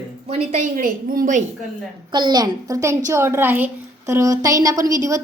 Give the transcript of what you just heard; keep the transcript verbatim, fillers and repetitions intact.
वनिता इंगळे, मुंबई, कल्याण. कल्याण. तर त्यांची ऑर्डर आहे. तर ताईंना पण विधिवत.